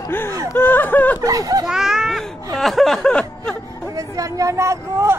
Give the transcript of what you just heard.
Kesiannya anakku.